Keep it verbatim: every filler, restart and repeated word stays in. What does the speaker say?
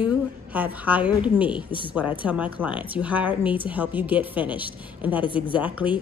You have hired me. This is what I tell my clients. You hired me to help you get finished, and that is exactly